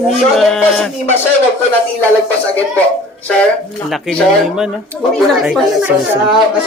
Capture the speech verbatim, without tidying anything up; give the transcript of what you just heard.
So again po si Mima, sir, huwag po natin ilalagpas again po. Sir? Laki ni Mima, no? Huwag po natin ilalagpas. Ay, sorry, sorry. Kasi